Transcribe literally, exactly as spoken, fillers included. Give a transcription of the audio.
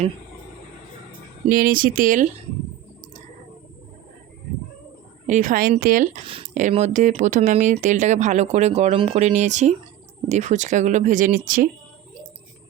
নিয়ে নিয়েছি তেল, রিফাইন তেল। এর মধ্যে প্রথমে আমি তেলটাকে ভালো করে গরম করে নিয়েছি, দিয়ে ফুচকাগুলো ভেজে নিচ্ছি।